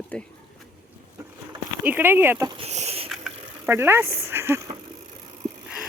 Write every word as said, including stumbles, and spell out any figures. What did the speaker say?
ते इकडे घे आता. पडलास.